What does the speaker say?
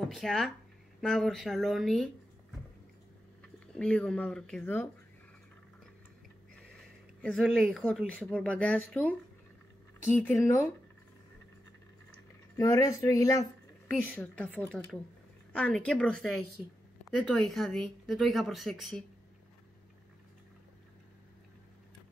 Πια, μαύρο σαλόνι, λίγο μαύρο και εδώ. Εδώ λέει Hot Wheels στο πορτμπαγκάζ του, κίτρινο, με ωραία στρογγυλά πίσω τα φώτα του. Α, ναι, και μπροστά έχει. Δεν το είχα δει, δεν το είχα προσέξει.